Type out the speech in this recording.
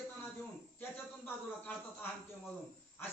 येताना देऊन त्याच्यातून बाजूला काढतात अहंतेमधून.